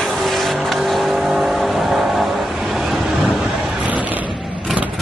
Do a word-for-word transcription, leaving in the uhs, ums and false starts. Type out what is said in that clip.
(no speech)